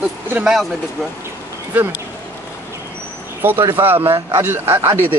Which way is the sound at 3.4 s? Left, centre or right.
Right.